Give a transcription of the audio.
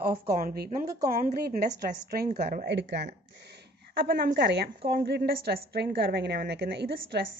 Of concrete. നമുക്ക് കോൺക്രീറ്റിന്റെ stress strain curve എടുക്കുകയാണ്. അപ്പം നമുക്കറിയാം കോൺക്രീറ്റിന്റെ stress strain curve എങ്ങനെയാണ് വന്നേക്കുന്നത്. ഇത് സ്ട്രെസ്.